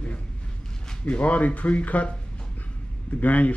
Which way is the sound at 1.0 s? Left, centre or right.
Left.